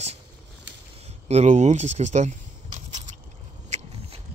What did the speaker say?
De lo dulces que están.